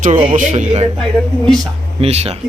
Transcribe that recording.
অবশ্যই লাগে। এটা নিশা। নিশা।